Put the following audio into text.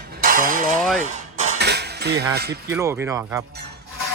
240-50 กิโลพี่น้องครับ